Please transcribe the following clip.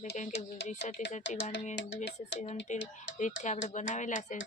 કેમ કે રિસતી સતી બાની શાંતિ રીતથી આપણે બનાવેલા છે.